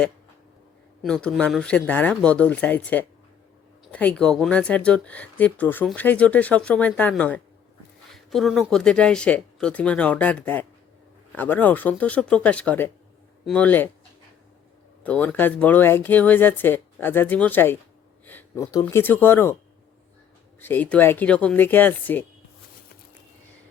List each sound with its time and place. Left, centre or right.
1.0 s speech: centre
15.0 s speech: centre
20.6 s speech: centre